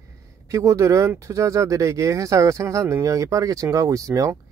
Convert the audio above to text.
피고들은 투자자들에게 회사의 생산 능력이 빠르게 증가하고 있으며